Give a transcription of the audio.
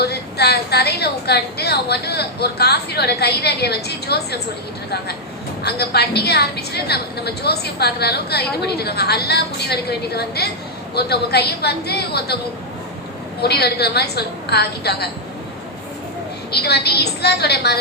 ஒரு தரையில உட்காந்துட்டு அவங்க வந்து ஒரு காஃபிரோட கைரேகையை வச்சு ஜோசியம் சொல்லிக்கிட்டு இருக்காங்க. அங்க பண்டிகை ஆரம்பிச்சுட்டு நம்ம ஜோசியம் பாக்குற அளவுக்கு இது பண்ணிட்டு இருக்காங்க. அல்லாஹ் முடிவெடுக்க வேண்டியது வந்து ஒருத்தவங்க கையை பார்த்து ஒருத்தவங்க முடிவு எடுக்கிற மாதிரி ஆக்கிட்டாங்க. இது வந்து இஸ்லாத்தோட.